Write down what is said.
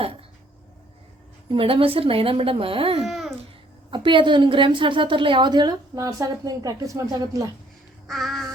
ನಿಮ್ಮ ಮೇಡಮ್ ಹೆಸರು ನಯನಾ ಮೇಡಮ. ಅಪ್ಪಿ, ಅದು ನಿಂಗೆ ರೈಮ್ಸ್ ಆಡ್ಸಾತಾರಲ್ಲ, ಯಾವ್ದು ಹೇಳು? ನಾ ಆಡ್ಸಾಕತ್, ನಿಂಗೆ ಪ್ರಾಕ್ಟೀಸ್ ಮಾಡ್ಸಾಕತ್ತಲ್ಲ.